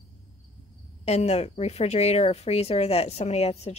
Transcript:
in the refrigerator or freezer that somebody had suggested.